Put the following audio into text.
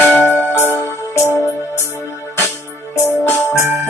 (no speech)